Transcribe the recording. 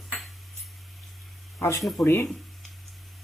ಅರಿಶಿನ ಪುಡಿ.